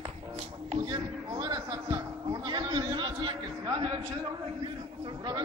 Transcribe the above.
O gel, o var ya satsa. Orada bana veriyor, kaçarak gelsin. Yani öyle bir şeyler ama. Bura.